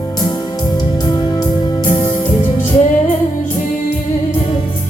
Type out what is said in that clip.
Świecił księżyc.